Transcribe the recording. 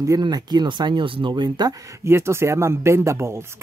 Vendieron aquí en los años 90 y estos se llaman Bendables.